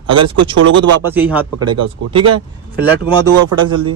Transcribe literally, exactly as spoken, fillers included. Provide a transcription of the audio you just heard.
अगर इसको छोड़ोगे तो वापस यही हाथ पकड़ेगा उसको, ठीक है। फिर लेफ्ट घुमा दो और फटाक जल्दी।